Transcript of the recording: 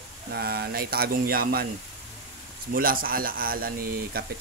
Na naitagong yaman mula sa alaala ni Kapitan.